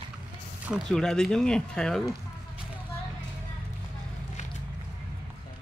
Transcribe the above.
କଣ ଚୁଡ଼ା ଦେଇଛନ୍ କି ଖାଇବାକୁ?